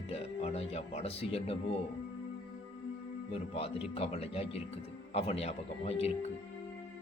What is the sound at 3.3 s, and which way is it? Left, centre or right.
Speech, left.